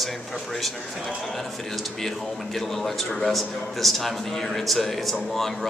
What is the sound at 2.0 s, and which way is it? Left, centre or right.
A man's voice, centre.